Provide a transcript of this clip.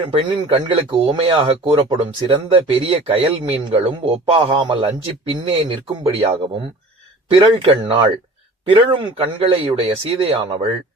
பெண்ணின் கண்களுக்கு உவமையாக கூறப்படும் சிறந்த பெரிய கயல் மீன்களும் ஒப்பாகாமல் அஞ்சி பின்னே நிற்கும்படியாகவும், பிறழ் கண்ணாள் பிறழும் கண்களையுடைய சீதையானவள்.